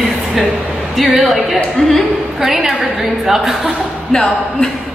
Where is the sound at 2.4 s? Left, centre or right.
Centre.